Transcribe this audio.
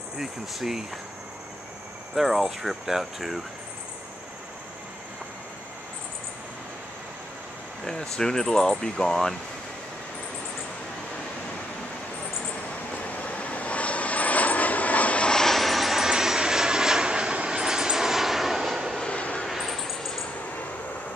You can see they're all stripped out too. Yeah, soon it'll all be gone.